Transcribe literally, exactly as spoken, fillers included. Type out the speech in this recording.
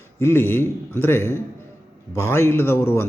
ಇಲ್ಲಿ ಅಂದರೆ ಬಾಯಿ ಇಲ್ಲದವರು.